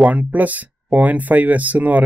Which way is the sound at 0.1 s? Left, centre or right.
Right.